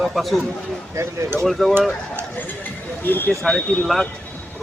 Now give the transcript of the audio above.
पासून जवळजवळ 3 ते 3.5 लाख.